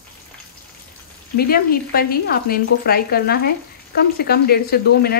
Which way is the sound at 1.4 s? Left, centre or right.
Left.